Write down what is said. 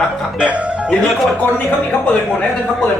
เนี่ย เดี๋ยวนี้คนนี่เขาเปิดหมดแล้วเขาเปิด